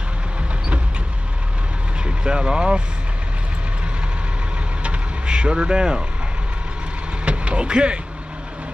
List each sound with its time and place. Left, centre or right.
2.0 s speech: right
5.3 s speech: right
7.2 s speech: right